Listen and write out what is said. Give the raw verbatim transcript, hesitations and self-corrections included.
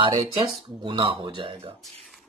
R H S गुना हो जाएगा।